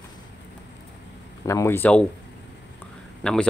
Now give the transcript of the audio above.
50 xu. 50.